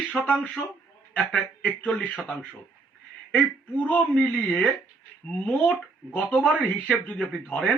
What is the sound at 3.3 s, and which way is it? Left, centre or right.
Speech, left.